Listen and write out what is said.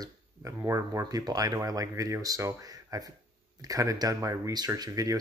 More and more people, I know I like video, so I've kind of done my research video.